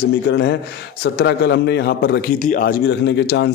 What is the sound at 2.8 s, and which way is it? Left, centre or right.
Speech, left.